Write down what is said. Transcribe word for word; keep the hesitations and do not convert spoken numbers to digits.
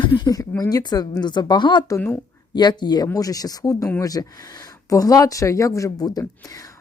Мені це, ну, забагато, ну, як є. Може, ще схудну, може, погладше, як вже буде.